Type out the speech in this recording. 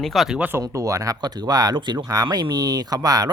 นี้ก็ถือว่าทรงตัวนะครับ ก็ถือว่าลูกศิษย์ลูกหาไม่มีคำว่าลด